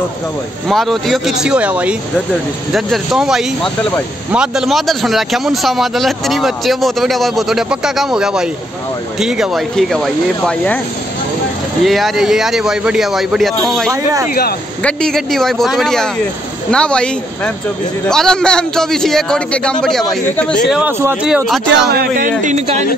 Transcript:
मारुति यो किसी होया भाई? झज्जर। तो भाई मादल भाई। मादल मादल सुन रखा मुनसा मादल तेरी बच्चे बहुत बढ़िया भाई, बहुत बढ़िया, पक्का काम हो गया भाई। ठीक है भाई, ठीक है भाई। ये भाई है ये यार, ये यार भाई बढ़िया भाई बढ़िया। तो भाई गड्डी गड्डी भाई बहुत बढ़िया ना भाई। अरे मैम 24 ये कोड के काम बढ़िया भाई। सेवा सुआती है। अच्छा। कैंटीन का।